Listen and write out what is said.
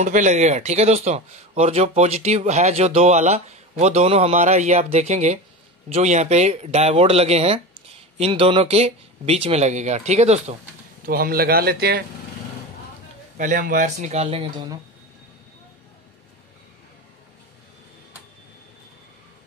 पे लगेगा, ठीक है दोस्तों। और जो पॉजिटिव है जो दो वाला, वो दोनों हमारा ये आप देखेंगे जो यहाँ पे डायोड लगे हैं इन दोनों के बीच में लगेगा, ठीक है दोस्तों। तो हम लगा लेते हैं, पहले हम वायर्स निकाल लेंगे दोनों।